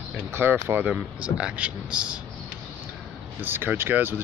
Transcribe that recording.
And clarify them as actions. This is Coach Gaz with the